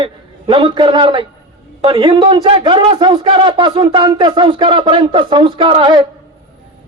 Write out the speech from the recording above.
नमूद करणार नाही, पण हिंदूंच्या गर्भसंस्कारापासून तर अंत्यसंस्कारापर्यंत संस्कार आहेत.